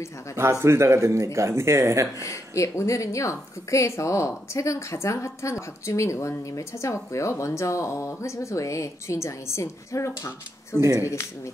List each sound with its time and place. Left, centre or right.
0.4 s speech: right
2.2 s a woman's voice: left
10.8 s speech: right